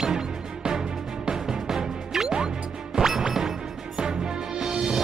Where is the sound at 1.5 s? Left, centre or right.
Centre.